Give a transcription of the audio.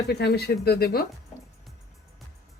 পিঠা আমি সিদ্ধ দেব।